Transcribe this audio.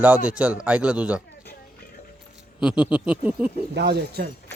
जाऊ दे, चल, ऐकलं तुझं. जाऊ दे, चल.